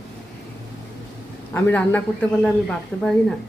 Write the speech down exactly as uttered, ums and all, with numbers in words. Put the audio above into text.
আমি রান্না করতে পারলে আমি বাড়তে পারি না।